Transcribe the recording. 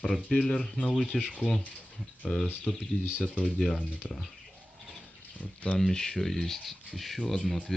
Пропеллер на вытяжку 150 диаметра. Вот там еще есть еще одно отверстие.